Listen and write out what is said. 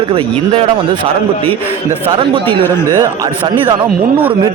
இருக்கிற இந்த இடம் வந்து சரங்குத்தி. இந்த சரங்குத்தியிலிருந்து சன்னிதானம் 300 மீட்டர்.